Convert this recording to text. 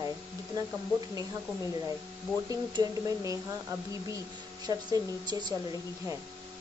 है जितना कम वोट नेहा को मिल रहा है। वोटिंग ट्रेंड में नेहा अभी भी सबसे नीचे चल रही है।